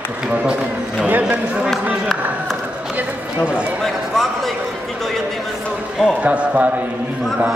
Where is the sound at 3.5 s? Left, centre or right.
Right.